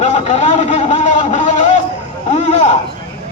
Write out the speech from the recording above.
ನಮ್ಮ ಕರ್ನಾಟಕಕ್ಕೆ ಬಂದ ಒಂದು ಬಿಡುಗಡೆ ಈಗ.